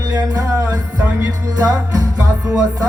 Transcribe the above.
यांना सांगितला कासू असा.